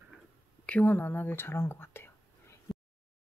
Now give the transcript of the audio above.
교환 안 하길 잘한 것 같아요.